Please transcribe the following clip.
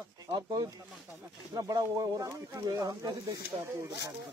आपको इतना बड़ा वो और इशू है, हम कैसे दे सकते हैं आपको ऑर्डर?